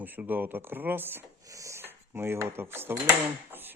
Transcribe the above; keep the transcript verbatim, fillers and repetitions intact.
Сюди отак раз. Ми його так вставляємо. Все.